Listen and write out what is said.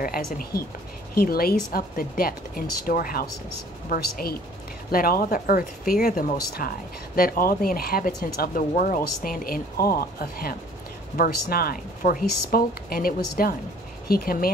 As an heap. He lays up the depth in storehouses. Verse 8. Let all the earth fear the Most High. Let all the inhabitants of the world stand in awe of him. Verse 9. For he spoke and it was done. He commanded.